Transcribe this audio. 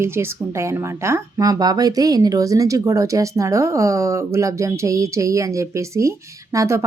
చేసుకుంటాయి అనమాట. మా బాబు అయితే ఎన్ని రోజుల నుంచి గొడవ చేస్తున్నాడో గులాబ్ జామ్ చెయ్యి చెయ్యి అని చెప్పేసి నాతో.